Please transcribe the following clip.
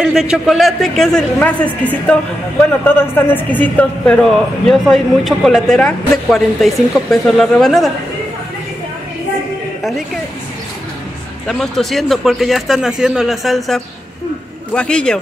El de chocolate, que es el más exquisito. Bueno, todos están exquisitos, pero yo soy muy chocolatera. De 45 pesos la rebanada. Así que estamos tosiendo porque ya están haciendo la salsa guajillo.